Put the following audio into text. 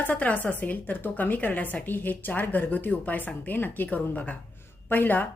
त्रास असेल तर तो कमी करण्यासाठी हे चार घरगुती उपाय सांगते, नक्की करून बघा. पहिला.